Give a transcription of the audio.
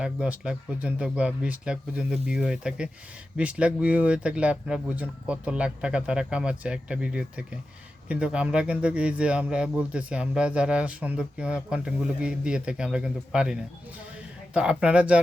10 লাখ পর্যন্ত বা 20 লাখ পর্যন্ত ভিউ হয়ে থাকে। 20 লাখ ভিউ হয়ে থাকলে আপনারা বুঝুন কত লাখ টাকা তারা কামাচ্ছে একটা ভিডিও থেকে। কিন্তু আমরা কিন্তু এই যে আমরা বলতেছি, আমরা যারা সুন্দর কন্টেন্টগুলো দিয়ে থাকি আমরা কিন্তু পারি না। তো আপনারা যারা